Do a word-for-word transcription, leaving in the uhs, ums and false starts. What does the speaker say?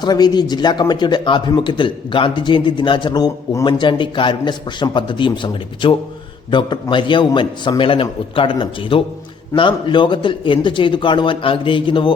ശാസ്ത്രവേദി ജില്ലാ കമ്മിറ്റിയുടെ ആഭിമുഖ്യത്തിൽ ഗാന്ധി ജയന്തി ദിനാചരണവും ഉമ്മൻചാണ്ടി കാരുണ്യസ്പർശം പദ്ധതിയും സംഘടിപ്പിച്ചു. ഡോക്ടർ മരിയ ഉമ്മൻ സമ്മേളനം ഉദ്ഘാടനം ചെയ്തു. നാം ലോകത്തിൽ എന്തു ചെയ്തു കാണുവാൻ ആഗ്രഹിക്കുന്നുവോ.